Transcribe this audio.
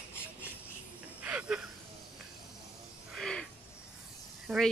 Where